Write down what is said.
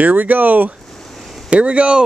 Here we go. Here we go.